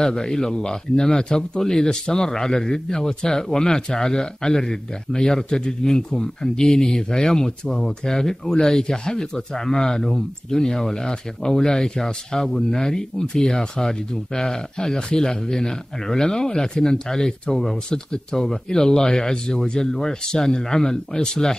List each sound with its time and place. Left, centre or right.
0.0 s speech: centre